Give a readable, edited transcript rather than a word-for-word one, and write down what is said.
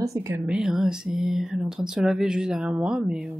Là, c'est calmé, hein, elle est en train de se laver juste derrière moi, mais.